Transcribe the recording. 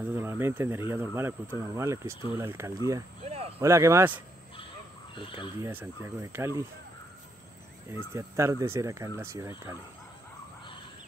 Normalmente, energía normal, acueducto normal. Aquí estuvo la alcaldía. Hola, ¿qué más? Alcaldía de Santiago de Cali. En este atardecer acá en la ciudad de Cali.